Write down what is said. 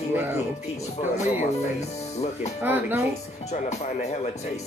Well, what are you in? Looking on the case, trying to find a hella taste.